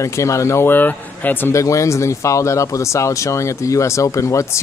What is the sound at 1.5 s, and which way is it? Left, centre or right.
Speech, left.